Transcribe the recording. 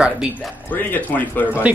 Try to beat that. We're going to get 20 footer by